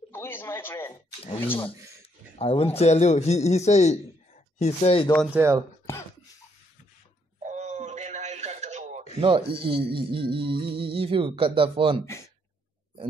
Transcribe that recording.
Who is my friend? Which one? I won't tell you. He say don't tell. Oh, then I'll cut the phone. No, if you cut the phone,